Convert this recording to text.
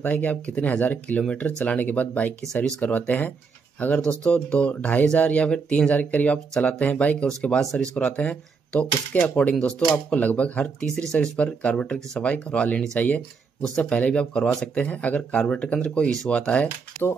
है कि आप कितने हज़ार किलोमीटर चलाने के बाद बाइक की सर्विस करवाते हैं। अगर दोस्तों 2-2,500 या फिर 3,000 के करीब आप चलाते हैं बाइक और उसके बाद सर्विस करवाते हैं तो उसके अकॉर्डिंग दोस्तों आपको लगभग हर तीसरी सर्विस पर कार्बोरेटर की सफाई करवा लेनी चाहिए। उससे पहले भी आप करवा सकते हैं अगर कार्बोरेटर के अंदर कोई इशू आता है तो।